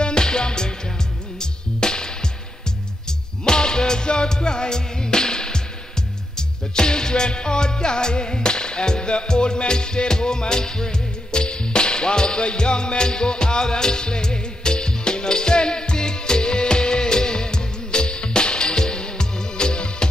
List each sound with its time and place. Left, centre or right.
0.0 s music: left